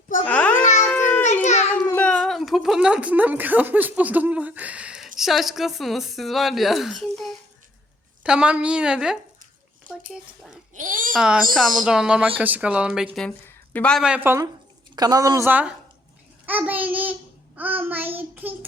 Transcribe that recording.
Aa, altında kalmış. Poponun altında mı kalmış, buldun mu? Şaşkınsınız siz var ya. İçinde Tamam, yiyin hadi. poşet var. Aa, tamam o zaman normal kaşık alalım, bekleyin. Bir bay bay yapalım. Kanalımıza. Abone olmayı.